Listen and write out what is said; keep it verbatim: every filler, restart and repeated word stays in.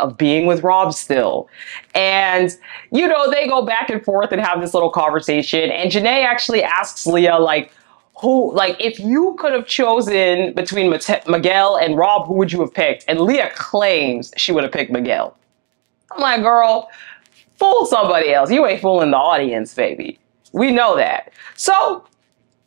Of being with Rob still. And, you know, they go back and forth and have this little conversation. And Janae actually asks Leah, like, who, like, if you could have chosen between Miguel and Rob, who would you have picked? And Leah claims she would have picked Miguel. I'm like, girl, fool somebody else. You ain't fooling the audience, baby. We know that. So